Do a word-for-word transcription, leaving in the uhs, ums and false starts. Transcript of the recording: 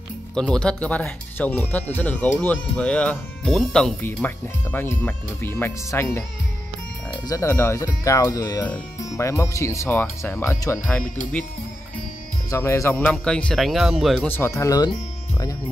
Còn nội thất các bác đây, trông nội thất rất là gấu luôn với bốn tầng vỉ mạch này, các bác nhìn mạch và vỉ mạch xanh này. Đấy, rất là đời, rất là cao rồi, máy móc xịn sò, giải mã chuẩn hai mươi tư bit. Dòng này dòng năm kênh sẽ đánh mười con sò than lớn.